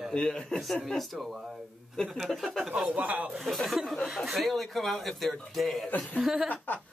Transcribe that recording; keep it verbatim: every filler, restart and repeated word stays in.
Yeah. I mean, he's still alive. Oh, wow. They only come out if they're dead.